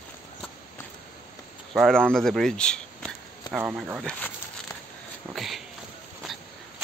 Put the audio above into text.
Right under the bridge. Oh my God. Okay.